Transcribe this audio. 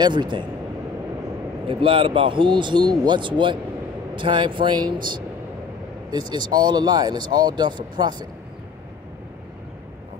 Everything. They've lied about who's who, what's what, time frames. It's all a lie, and it's all done for profit.